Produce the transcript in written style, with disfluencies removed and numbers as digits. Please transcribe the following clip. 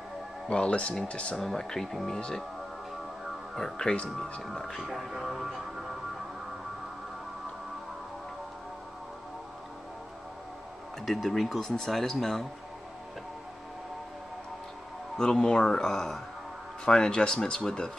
While listening to some of my creepy music. Or crazy music, not creepy. I did the wrinkles inside his mouth. A little more fine adjustments with the